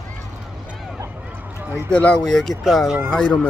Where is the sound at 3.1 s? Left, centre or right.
Centre.